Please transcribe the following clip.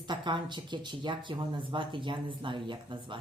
Стаканчики, чи як його назвати, я не знаю, як назвати.